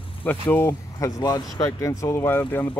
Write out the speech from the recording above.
Left door has large scrape dents all the way down the